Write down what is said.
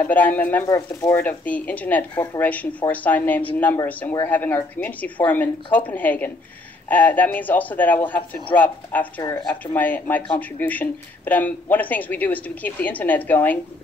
But I'm a member of the board of the Internet Corporation for Assigned Names and Numbers, and we're having our community forum in Copenhagen. That means also that I will have to drop after my contribution. But one of the things we do is to keep the internet going.